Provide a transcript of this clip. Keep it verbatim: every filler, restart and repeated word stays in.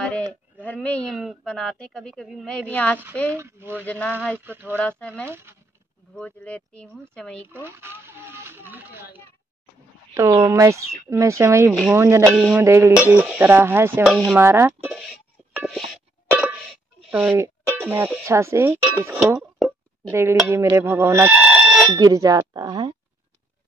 हमारे घर में ही हम बनाते हैं, कभी कभी मैं भी आँच पे भूनना है इसको, थोड़ा सा मैं भून लेती हूँ सेवई को। तो मैं मैं सेवई भून रही हूँ, देख लीजिए इस तरह है सेवई हमारा। तो मैं अच्छा से इसको देख लीजिए, मेरे भगोना गिर जाता है।